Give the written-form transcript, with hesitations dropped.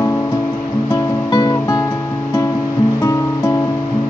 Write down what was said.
(no speech)